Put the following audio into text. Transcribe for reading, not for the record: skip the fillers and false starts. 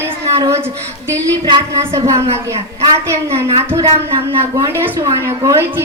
ના રોજ દિલ્હી પ્રાર્થના સભામાં ગયા. આ તેમના નાથુરામ નામના ગોંડેસુઆને ગોળીથી.